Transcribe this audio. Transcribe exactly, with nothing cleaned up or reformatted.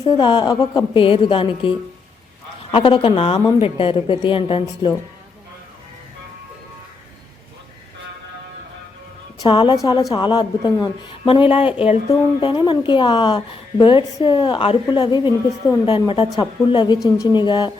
ఒక్కొక్క పేరు దానికి. అక్కడ ఒక నామం పెట్టారు ప్రతి ఎంట్రన్స్లో. చాలా చాలా చాలా అద్భుతంగా ఉంది. మనం ఇలా వెళ్తూ ఉంటేనే మనకి ఆ బర్డ్స్ అరుపులు అవి వినిపిస్తూ ఉంటాయి అన్నమాట. ఆ చప్పుళ్ళు అవి చిన్న చిన్నగా.